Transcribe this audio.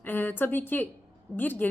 Tabii ki bir geri